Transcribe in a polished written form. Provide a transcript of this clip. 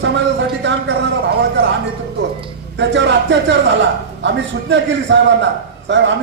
समाजासाठी काम करणारा भावळकर हा नेतृत्व, त्याच्यावर अत्याचार झाला. आम्ही सूचना केली साहेबांना, साहेब आम्ही.